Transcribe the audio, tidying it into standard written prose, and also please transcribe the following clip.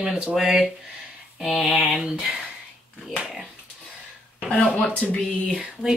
Minutes away, and yeah, I don't want to be late.